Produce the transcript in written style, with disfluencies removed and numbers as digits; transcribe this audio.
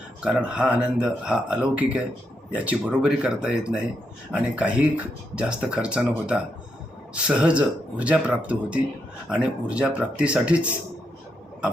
कारण हा आनंद हा अलौकिक आहे, याची बरोबरी करता येत नाही आणि काही जास्त खर्च न होता सहज ऊर्जा प्राप्त होती आणि ऊर्जा प्राप्तीसाठीच.